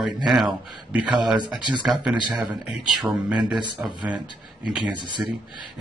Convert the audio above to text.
Right now because I just got finished having a tremendous event in Kansas City.